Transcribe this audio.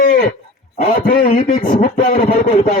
ಅದೇ ಇನ್ನಿಂಗ್ಸ್ ಮುಕ್ತಾಯವನ್ನು ಪಡ್ಕೊಳ್ತಾ.